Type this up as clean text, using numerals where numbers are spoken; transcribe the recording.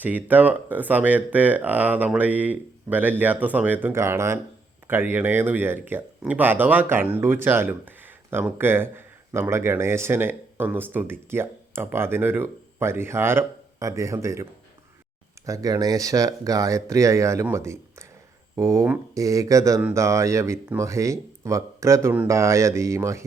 ചീത്ത സമയത്ത് നമ്മൾ ഈ ബലമില്ലാത്ത സമയത്തും കാണാൻ കഴിയണേന്ന് വിചാരിക്കുക. ഇനിയിപ്പോൾ അഥവാ കണ്ടുവച്ചാലും നമുക്ക് നമ്മുടെ ഗണേശനെ ഒന്ന് സ്തുതിക്കുക. അപ്പോൾ അതിനൊരു പരിഹാരം അദ്ദേഹം തരും. ആ ഗണേശ ഗായത്രി ആയാലും മതി. ഓം ഏകദന്തായ വിദ്മഹേ വക്രതുണ്ടായ ധീമഹി.